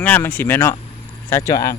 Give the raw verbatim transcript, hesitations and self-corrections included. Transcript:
งามจังซี่แม่เนาะสาวโจอ่าง.